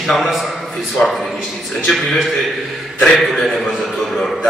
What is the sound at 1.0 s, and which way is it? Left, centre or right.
Speech, left.